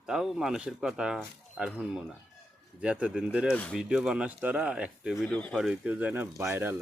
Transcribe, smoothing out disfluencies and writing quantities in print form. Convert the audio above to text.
তাও মানুষের কথা আর শুনবো না। যতদিন ধরে ভিডিও বানাস তারা একটা ভিডিও ফর হইতেও যায় না, ভাইরাল।